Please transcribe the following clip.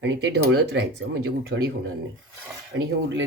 आणि ते ढवळत राहायचं, म्हणजे गुठळी होणार नाही. आणि हे उरलेलं.